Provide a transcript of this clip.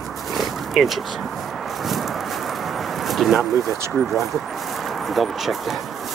Inches. I did not move that screwdriver. Double check that.